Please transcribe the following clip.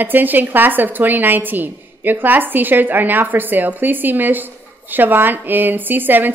Attention class of 2019. Your class t-shirts are now for sale. Please see Ms. Chavant in C7